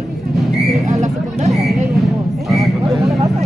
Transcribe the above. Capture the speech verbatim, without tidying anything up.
A la secundaria. A la secundaria.